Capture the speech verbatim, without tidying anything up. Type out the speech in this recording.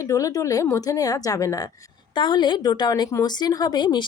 ডলে ডলে মথে নেওয়া যাবে না, তাহলে ডোটা অনেক মসৃণ হবে।